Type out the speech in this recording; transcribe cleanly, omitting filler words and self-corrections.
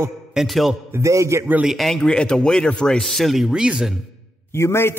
until they get really angry at the waiter for a silly reason. You may